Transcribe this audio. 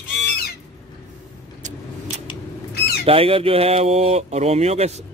Tiger जो है वो रोमियो के।